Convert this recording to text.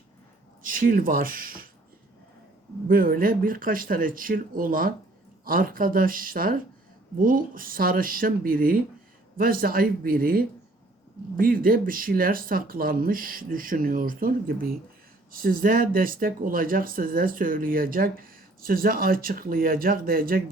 Çil var. Böyle birkaç tane çil olan arkadaşlar, bu sarışın biri ve zayıf biri, bir de bir şeyler saklanmış düşünüyorsun gibi. Size destek olacak, size söyleyecek, size açıklayacak, diyecek.